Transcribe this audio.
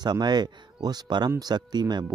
समय उस परम शक्ति में।